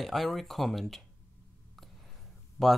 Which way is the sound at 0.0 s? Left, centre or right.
Centre.